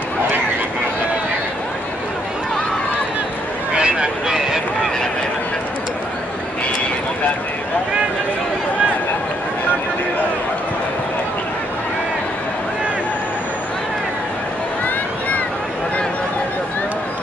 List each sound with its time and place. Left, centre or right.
3.7 s vehicle: centre